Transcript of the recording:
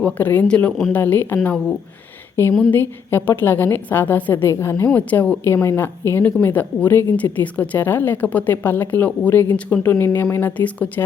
ఒక రేంజ్లో ఉండాలి అన్నావు. ఏముంది, ఎప్పట్లాగానే సాదాసీదాగానే వచ్చావు. ఏమైనా ఏనుగు మీద ఊరేగించి తీసుకొచ్చారా, లేకపోతే పల్లకిలో ఊరేగించుకుంటూ నిన్నేమైనా తీసుకొచ్చారా?